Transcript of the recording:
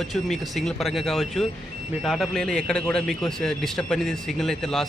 మీకు సిగ్నల్ పరంగా కావచ్చు, మీ టాటా ప్లేలో ఎక్కడ కూడా మీకు డిస్టర్బ్ అనేది సిగ్నల్ అయితే లాస్.